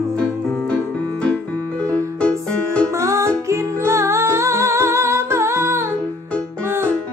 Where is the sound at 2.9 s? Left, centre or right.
Right.